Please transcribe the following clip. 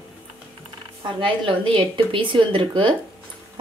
பாருங்க, இதில் வந்து 8 பீஸ் வந்திருக்கு.